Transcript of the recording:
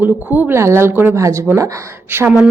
খুব লাল লাল করে ভাজবো না, সামান্য।